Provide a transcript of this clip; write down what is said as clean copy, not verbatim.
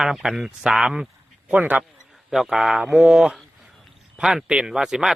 นำกันสามคนครับ แล้วก็หมู่ พรานเต็นท์ว่าสิมา